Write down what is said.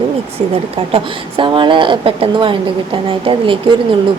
Mix ചെയ്തെടുക്കാം കേട്ടോ. സവാള പെട്ടെന്ന് വഴണ്ട് കിട്ടാനായിട്ട് അതിലേക്ക് ഒരു നുള്ളു.